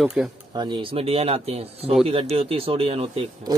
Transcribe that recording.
Okay. हाँ जी, इसमें design आते हैं, 100 की गड्डी होती है, 100 डिजाइन होते हैं।